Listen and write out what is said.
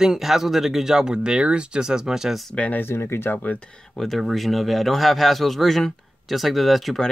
Think Hasbro did a good job with theirs just as much as Bandai's doing a good job with their version of it. I don't have Hasbro's version, just like the Deathtrooper. I